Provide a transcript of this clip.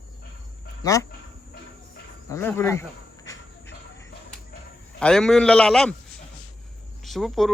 Na? Ano, buling? Ayaw mo yung lalalam. Gusto mo puro.